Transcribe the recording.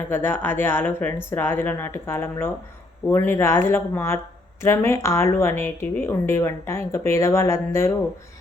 కదా, అదే ఆలు ఫ్రెండ్స్. రాజుల నాటి కాలంలో ఓన్లీ రాజులకు మాత్రమే ఆలు అనేటివి ఉండేవంట. ఇంకా పేదవాళ్ళందరూ.